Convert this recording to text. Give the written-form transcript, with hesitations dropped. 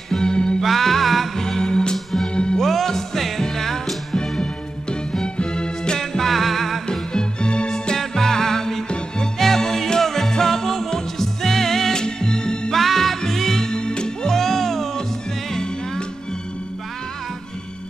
By me. Oh, stand now. Stand by me. Stand by me. Whenever you're in trouble, won't you stand by me? Oh, stand now by me.